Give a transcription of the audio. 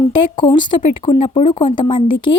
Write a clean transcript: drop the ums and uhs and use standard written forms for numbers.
అంటే కోన్స్తో పెట్టుకున్నప్పుడు కొంతమందికి.